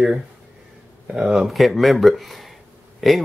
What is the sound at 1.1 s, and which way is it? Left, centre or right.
Speech, centre.